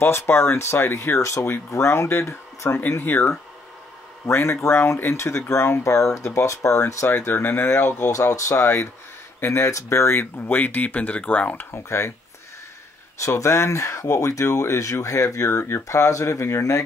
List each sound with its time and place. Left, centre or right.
0.0 s speech: left
7.1 s speech: left
11.7 s speech: left
13.2 s speech: left